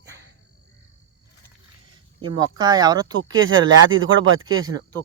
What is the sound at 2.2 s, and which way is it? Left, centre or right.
Speech, centre.